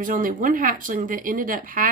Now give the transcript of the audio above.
There's only one hatchling that ended up